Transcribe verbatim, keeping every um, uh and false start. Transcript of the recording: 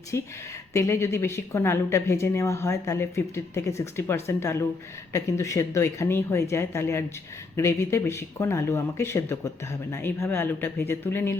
তেলে যদি বেশিক্ষণ আলুটা ভেজে নেওয়া হয়, তাহলে ফিফটি থেকে সিক্সটি পার্সেন্ট আলুটা কিন্তু সেদ্ধ এখানেই হয়ে যায়। তাহলে আর গ্রেভিতে বেশিক্ষণ আলু আমাকে সেদ্ধ করতে হবে না। এইভাবে আলুটা ভেজে তুলে নিলাম।